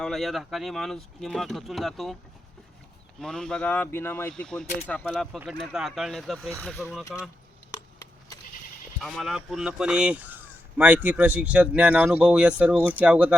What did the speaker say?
या धाकाने माणूस निम्मा खचून जातो. म्हणून बघा, बिना माहिती कोणत्याही सापाला पकडण्याचा, हाताळण्याचा प्रयत्न करू नका. आम्हाला पूर्णपणे माहिती, प्रशिक्षण, ज्ञान, अनुभव या सर्व गोष्टी अवगत.